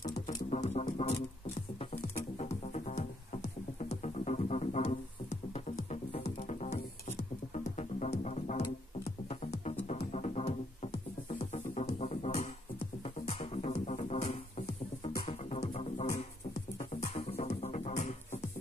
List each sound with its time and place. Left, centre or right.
0.0 s music: left
2.3 s music: left